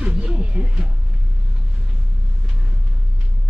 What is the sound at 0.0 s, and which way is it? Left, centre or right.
Music, right.